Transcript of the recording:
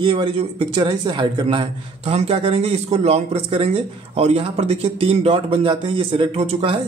ये वाली जो पिक्चर है इसे हाइड करना है। तो हम क्या करेंगे, इसको लॉन्ग प्रेस करेंगे और यहाँ पर देखिए 3 डॉट बन जाते हैं, ये सिलेक्ट हो चुका है।